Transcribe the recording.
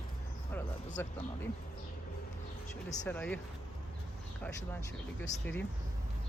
Oralarda uzaktan alayım. Şöyle serayı karşıdan şöyle göstereyim.